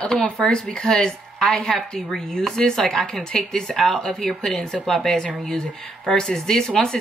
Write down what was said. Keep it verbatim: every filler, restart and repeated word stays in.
Other one first because I have to reuse this. Like, I can take this out of here, put it in Ziploc bags and reuse it. Versus this, once it's